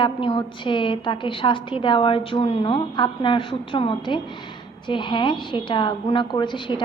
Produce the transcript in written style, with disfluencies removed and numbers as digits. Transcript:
আপনি হচ্ছে তাকে শাস্তি দেওয়ার জন্য আপনার সূত্র মতে যে হ্যাঁ সেটা গুনাহ করেছে সেটা।